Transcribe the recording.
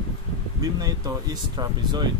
Beam na ito is trapezoid.